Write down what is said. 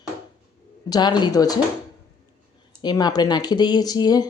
Jar લીધો છે, એમાં આપણે નાખી દઈએ છીએ.